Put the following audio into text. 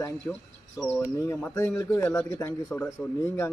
Thank you. So நீங்கள் மற்றவங்களுக்கும் எல்லாத்துக்கும் thank you சொல்கிறேன். ஸோ நீங்கள்.